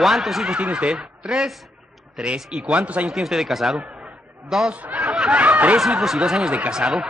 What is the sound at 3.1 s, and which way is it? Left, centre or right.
A man's voice, centre.